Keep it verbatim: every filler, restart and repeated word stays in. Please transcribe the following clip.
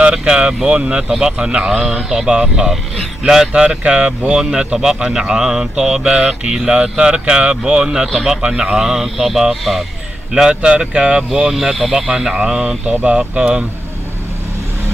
لتركبن طبقا عن طبق لتركبن طبقا عن طبق لتركبن طبقا عن طبق لتركبن طبقا عن طبق.